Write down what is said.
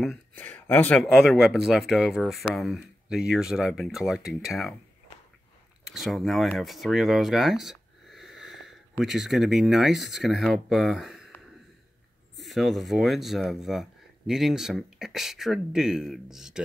I also have other weapons left over from the years that I've been collecting Tau. So now I have 3 of those guys, which is going to be nice. It's going to help fill the voids of needing some extra dudes to